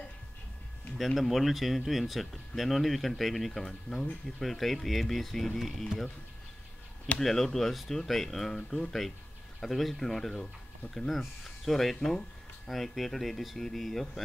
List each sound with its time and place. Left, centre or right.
0.9 s speech: centre
7.2 s speech: centre